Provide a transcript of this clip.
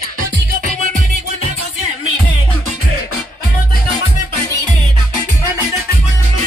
Contigo fumar marihuana, eso sí es mi meta. Vamos a escapar en patineta. Mami, te está con la.